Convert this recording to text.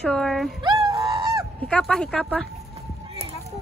Sure. Hikapa, hikapa.